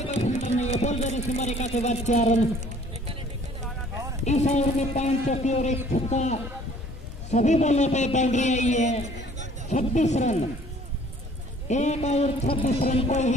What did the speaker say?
नहीं है, बॉल जरी सीमा रेखा के बाद 4 रन। इस ओवर में 5 चौके और एक छक्का, सभी बॉलों पे बाउंड्री आई है। 26 run, एक ओवर 26 रन कोई।